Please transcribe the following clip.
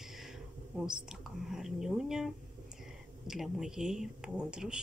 Ось така гарнюня для моєї подружки.